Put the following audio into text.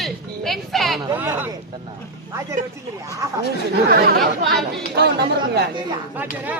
வாத்தியார் வச்சுக்கிறியா? நம்பர். வாத்தியாரே.